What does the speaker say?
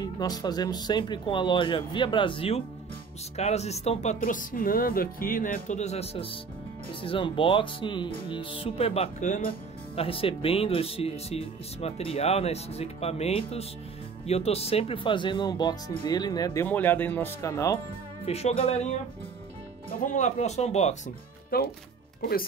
Nós fazemos sempre com a loja Via Brasil. Os caras estão patrocinando aqui, né, todas esses unboxing e super bacana tá recebendo esse material, né, esses equipamentos. E eu tô sempre fazendo o unboxing dele, né? Dê uma olhada aí no nosso canal. Fechou, galerinha? Então vamos lá pro nosso unboxing. Então, começando.